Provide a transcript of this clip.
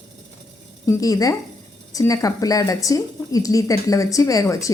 இங்கே இதை சின்ன கப்பில் அடைச்சி இட்லி தட்டில் வச்சு வேக வச்சு.